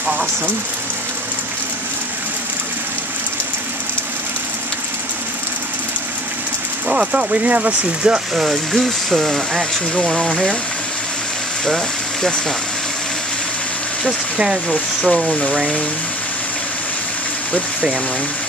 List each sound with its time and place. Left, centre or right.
6.9 s speech: centre
8.0 s speech: centre
8.5 s speech: centre
11.6 s speech: centre
15.0 s speech: centre